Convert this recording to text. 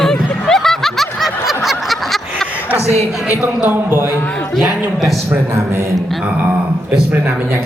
Kasi itong tomboy, yan yung best friend namin. Oo. Best friend namin yan.